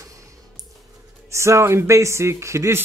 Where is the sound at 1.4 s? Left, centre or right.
Right.